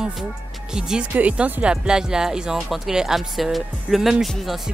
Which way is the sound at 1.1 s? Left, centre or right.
Right.